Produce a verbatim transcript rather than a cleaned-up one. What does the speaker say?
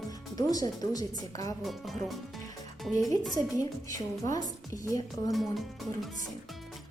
Дуже-дуже цікаву гру. Уявіть собі, що у вас є лимон в руці.